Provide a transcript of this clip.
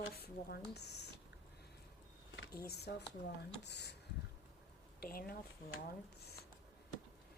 Of Wands, Ace of Wands, Ten of Wands.